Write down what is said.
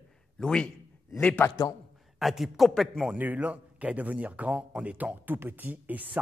Louis l'épatant, un type complètement nul qui allait devenir grand en étant tout petit et sale.